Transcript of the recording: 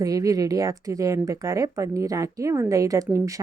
Gravy ready ಆಗ್ತಿದೆ ಅನ್ಬೇಕಾದ್ರೆ ಪನ್ನೀರ್ ಹಾಕಿ ಒಂದು 5-10 ನಿಮಿಷ.